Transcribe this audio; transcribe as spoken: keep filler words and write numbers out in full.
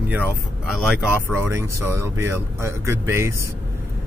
You know, I like off-roading, so it'll be a, a good base.